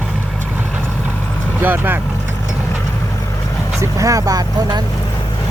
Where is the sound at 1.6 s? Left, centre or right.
Right.